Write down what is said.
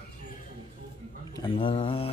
And